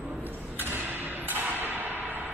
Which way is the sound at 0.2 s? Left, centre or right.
Right.